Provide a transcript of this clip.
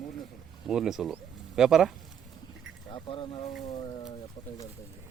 ಮೂರನೇ ಸೋಲು. ವ್ಯಾಪಾರ? ವ್ಯಾಪಾರ ನಾವು 75 ಹೇಳ್ತಾ ಇದ್ದೀವಿ.